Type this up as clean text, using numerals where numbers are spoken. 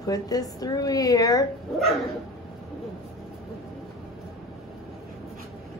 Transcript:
Put this through here.